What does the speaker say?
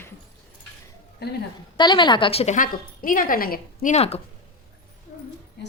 ತಲೆ ಮೇಲೆ ಹಾಕು ಅಕ್ಷತೆ, ಹಾಕು. ನೀನು ಹಾಕು ಅಣ್ಣಂಗೆ, ನೀನು ಹಾಕು.